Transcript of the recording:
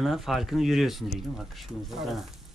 Farkını görüyorsun direkt, değil mi? Bak şu mesela dana.